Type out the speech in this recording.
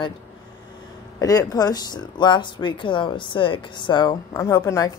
I didn't post last week because I was sick, so I'm hoping I can.